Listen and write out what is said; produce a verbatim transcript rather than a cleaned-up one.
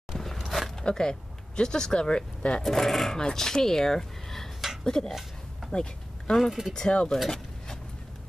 Okay, just discovered that my chair, look at that. Like, I don't know if you could tell, but